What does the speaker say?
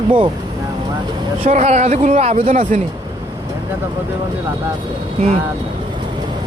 লাগবো? সরকারের কাছে কোনো আবেদন আছে নি? এমনি তো প্রতিবন্ধী ভাতা আছে। আর।